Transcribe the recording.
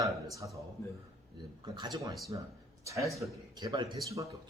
사서 네. 이제 그냥 가지고만 있으면 자연스럽게 개발될 수밖에 없죠.